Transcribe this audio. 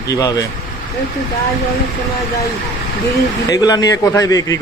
কিভাবে? এই তো যাই, অনেক সময় যাই। এগুলা নিয়ে কোথায় বিক্রি?